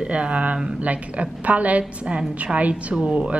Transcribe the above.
like a palette and try to